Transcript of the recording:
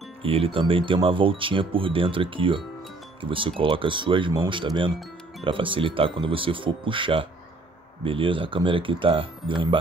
E ele também tem uma voltinha por dentro aqui, ó, que você coloca as suas mãos, tá vendo? Pra facilitar quando você for puxar. Beleza? A câmera aqui deu uma